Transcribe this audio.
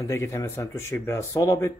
Hindekê te mesela tu şê be sala bêt.